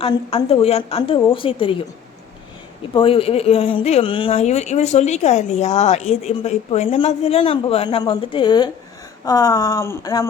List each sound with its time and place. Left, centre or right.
0.0 s speech: left
2.9 s speech: left